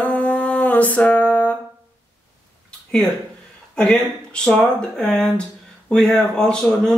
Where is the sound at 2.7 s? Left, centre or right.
Centre.